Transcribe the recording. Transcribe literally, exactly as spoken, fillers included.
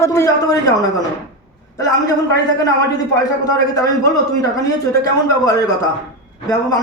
তুমি যতবারই যাও না কেন, তাহলে আমি যখন বাড়ি থাকি না, আমার যদি পয়সা কোথাও রেখে, তাহলে আমি বলবো তুমি টাকা নিয়েছো? এটা কেমন ব্যবহারের কথা? ব্যবহার।